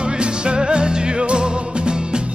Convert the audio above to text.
Hice yo.